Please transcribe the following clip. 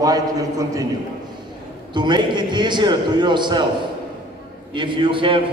White will continue. To make it easier to yourself, if you have